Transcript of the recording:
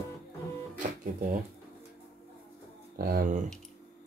Cek gitu ya. Dan.